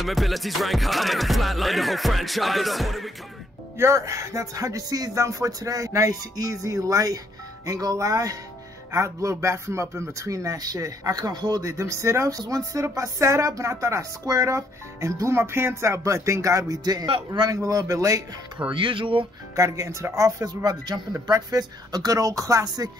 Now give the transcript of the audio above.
Abilities rank high. I flatline the whole franchise. That's 100 C's done for today. Nice, easy, light. Ain't gonna lie, I blew a bathroom up in between that shit. I couldn't hold it. Them sit-ups, one sit-up I sat up and I thought I squared up and blew my pants out, but thank God we didn't. But we're running a little bit late, per usual. Gotta get into the office. We're about to jump into breakfast. A good old classic.